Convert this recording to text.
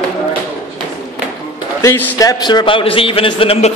These steps are about as even as the number